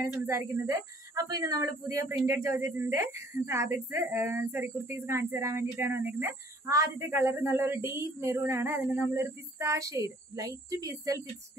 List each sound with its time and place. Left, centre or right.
0.3 s speech: right
0.7 s speech: right
6.7 s speech: right